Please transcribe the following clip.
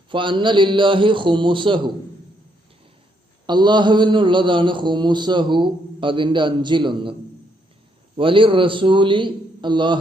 ഫഅന്ന ലില്ലാഹി ഖുമുസഹു, അള്ളാഹുവിനുള്ളതാണ് ഖുമുസഹു, അതിന്റെ അഞ്ചിലൊന്ന്. വലി റസൂലി,